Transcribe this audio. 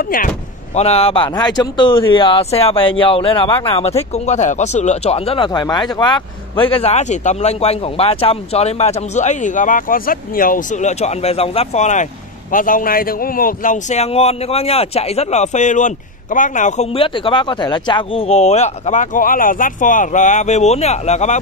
Nhạc. Còn bản 2.4 thì xe về nhiều nên là bác nào mà thích cũng có thể có sự lựa chọn rất là thoải mái cho các bác. Với cái giá chỉ tầm loanh quanh khoảng 300 cho đến 350 thì các bác có rất nhiều sự lựa chọn về dòng RAV4 này. Và dòng này thì cũng một dòng xe ngon đấy các bác nhá, chạy rất là phê luôn. Các bác nào không biết thì các bác có thể là tra Google ấy ạ, các bác gõ là RAV4 RAV4 ấy ạ, là các bác.